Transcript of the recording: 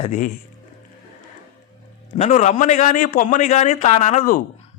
అది నన్ను రమ్మని కానీ పొమ్మని కానీ తాననదు.